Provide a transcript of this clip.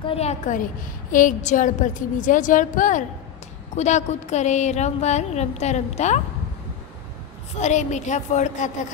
કર્યા કરે. એક ઝાડ પરથી બીજા ઝાડ પર કૂદાકૂદ કરે, રમતા રમતા ફરે, મીઠા ફળ ખાતા.